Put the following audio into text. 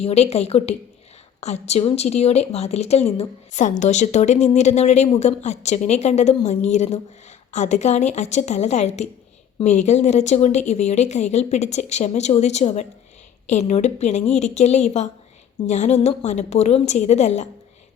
ചിരിയോടെ കൈകൊട്ടി. അച്ചുവും ചിരിയോടെ വാതിൽക്കൽ നിന്നു. സന്തോഷത്തോടെ നിന്നിരുന്നവളുടെ മുഖം അച്ചുവിനെ കണ്ടതും മങ്ങിയിരുന്നു. അത് കാണെ അച്ചു തല താഴ്ത്തി. മിഴികൾ നിറച്ചുകൊണ്ട് ഇവയുടെ കൈകൾ പിടിച്ച് ക്ഷമ ചോദിച്ചു അവൾ. എന്നോട് പിണങ്ങിയിരിക്കല്ലേ ഇവ, ഞാനൊന്നും മനഃപൂർവ്വം ചെയ്തതല്ല.